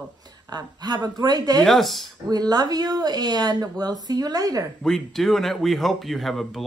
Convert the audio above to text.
Have a great day. Yes. We love you, and we'll see you later. We do, and we hope you have a blessed